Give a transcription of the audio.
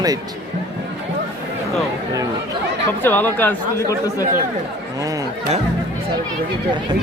8। তো সবচেয়ে ভালো কাজ তুমি করতেছো এখন। হ্যাঁ।